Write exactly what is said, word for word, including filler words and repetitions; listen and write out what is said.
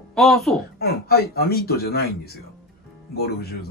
ああ、そう。うん、はい、あ、ミットじゃないんですよ。ゴルフシューズ。